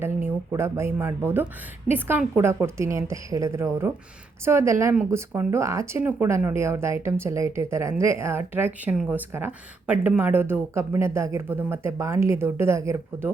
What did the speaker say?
ನೀವು ಕೂಡ ಬೈ ಮಾಡ್ಬೋದು, ಡಿಸ್ಕೌಂಟ್ ಕೂಡ ಕೊಡ್ತೀನಿ ಅಂತ ಹೇಳಿದ್ರು ಅವರು. ಸೊ ಅದೆಲ್ಲ ಮುಗಿಸ್ಕೊಂಡು ಆಚೆನೂ ಕೂಡ ನೋಡಿ ಅವ್ರದ್ದು ಐಟಮ್ಸ್ ಎಲ್ಲ ಇಟ್ಟಿರ್ತಾರೆ. ಅಂದರೆ ಅಟ್ರಾಕ್ಷನ್ಗೋಸ್ಕರ ಪಡ್ಡು ಮಾಡೋದು ಕಬ್ಬಿಣದ್ದಾಗಿರ್ಬೋದು ಮತ್ತು ಬಾಣಲಿ ದೊಡ್ಡದಾಗಿರ್ಬೋದು.